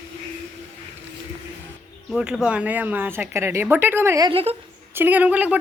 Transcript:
బూట్లు బాగున్నాయమ్మా, చక్కర రెడీ. బొట్టు పెట్టుకో మరి. ఏది లేకు చిన్నగా నువ్వు కూడా.